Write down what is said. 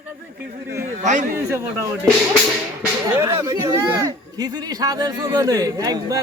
খিচুড়ি ভালোই হয়েছে মোটামুটি। খিচুড়ি স্বাদের চোদনে একবার।